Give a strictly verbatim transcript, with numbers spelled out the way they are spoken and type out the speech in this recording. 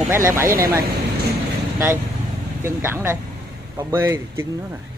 Một mét lẻ bảy anh em ơi. Đây, chân cẳng đây. Bao bê thì chân nó nè.